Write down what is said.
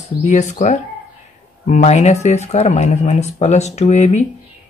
B square minus A square minus minus plus 2ab।